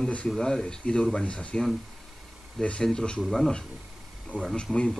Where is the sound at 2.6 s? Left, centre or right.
Centre.